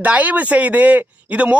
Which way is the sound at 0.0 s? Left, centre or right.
Right.